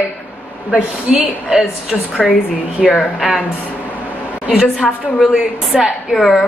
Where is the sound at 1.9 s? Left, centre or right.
Centre.